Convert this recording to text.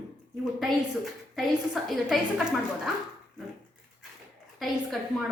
ಇವು ಟೈಲ್ಸು ಸಹ, ಇದು ಟೈಲ್ಸು ಕಟ್ ಮಾಡ್ಬೋದಾ ನೋಡಿ, ಟೈಲ್ಸ್ ಕಟ್ ಮಾಡೋ.